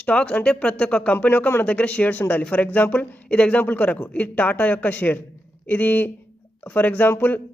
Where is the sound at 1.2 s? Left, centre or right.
Left.